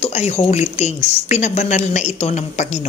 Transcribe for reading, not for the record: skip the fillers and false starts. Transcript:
Ito ay holy things. Pinabanal na ito ng Panginoon.